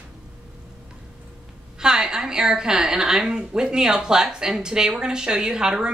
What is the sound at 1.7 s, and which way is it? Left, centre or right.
A woman's voice, centre.